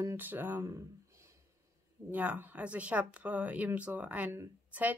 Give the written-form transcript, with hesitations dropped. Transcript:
Und ja, also ich habe eben so ein Zelt.